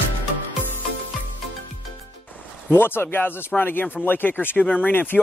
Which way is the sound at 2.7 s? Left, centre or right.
Left.